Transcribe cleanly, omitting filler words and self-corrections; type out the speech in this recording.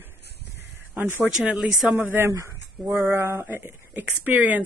Unfortunately, some of them were experienced.